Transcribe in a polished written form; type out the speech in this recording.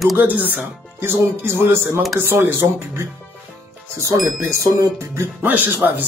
Blogueurs disent ça. Ils veulent seulement que ce sont les hommes publics. Ce sont les personnes publiques. Moi, je ne cherche pas à viser.